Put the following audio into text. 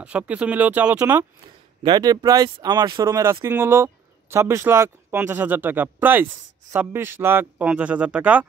সব কিছু মিলে হচ্ছে আলোচনা। গাড়িটির প্রাইস আমার শোরুমের আস্কিং মূল্য 26,50,000 টাকা। প্রাইস 26,50,000 টাকা।